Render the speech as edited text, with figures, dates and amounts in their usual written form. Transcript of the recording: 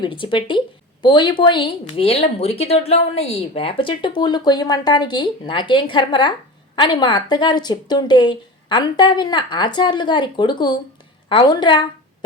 విడిచిపెట్టి పోయి పోయి వీళ్ళ మురికి దొడ్లో ఉన్న ఈ వేప చెట్టు పూలు కొయ్యమంటానికి నాకేం కర్మరా అని మా అత్తగారు చెప్తుంటే అంతా విన్న ఆచార్లు గారి కొడుకు, అవునరా,